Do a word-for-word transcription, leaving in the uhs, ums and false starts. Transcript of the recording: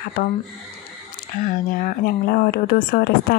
അപ്പം ഞാൻ ഞങ്ങൾ ഓരോ ദിവസവും ഓരോ സ്ഥലം.